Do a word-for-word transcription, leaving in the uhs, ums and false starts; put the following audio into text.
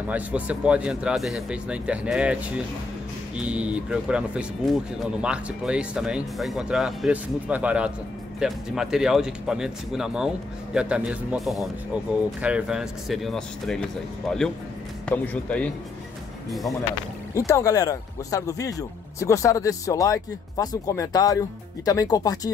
Mas você pode entrar de repente na internet e procurar no Facebook ou no Marketplace também, para encontrar preços muito mais baratos de material, de equipamento de segunda mão e até mesmo motorhomes ou, ou caravans, que seriam nossos trailers aí. Valeu? Tamo junto aí e vamos nessa. Então, galera, gostaram do vídeo? Se gostaram, deixe seu like, faça um comentário e também compartilhe.